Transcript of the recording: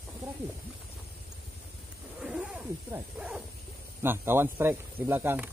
Nah, kawan strike di belakang.